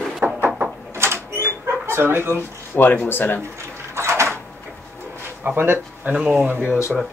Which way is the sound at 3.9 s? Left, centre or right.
Right.